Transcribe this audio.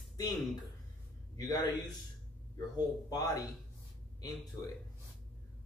Sting. You gotta use your whole body into it.